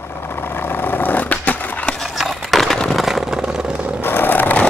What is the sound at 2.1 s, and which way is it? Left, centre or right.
Skateboard, centre.